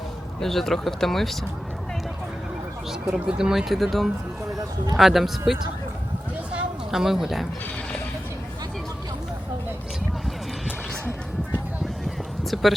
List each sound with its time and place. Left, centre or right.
0.3 s speech: centre
3.1 s speech: centre
6.5 s a sound: centre
7.0 s speech: centre